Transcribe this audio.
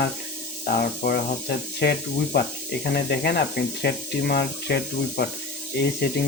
তারপরে হচ্ছে thread wiper. এখানে দেখেন আপনি thread trimmer, thread wiper, এই সেটিং।